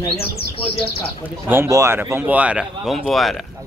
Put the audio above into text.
Vambora, vambora, vambora.